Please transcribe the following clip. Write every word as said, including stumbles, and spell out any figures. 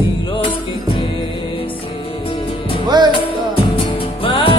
Y los que crecen. Fuerza.